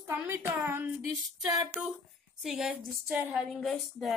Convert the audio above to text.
Come it on this chair too. See guys, this chair having guys the